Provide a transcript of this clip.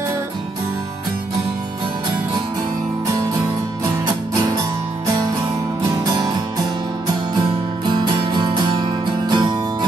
(no speech)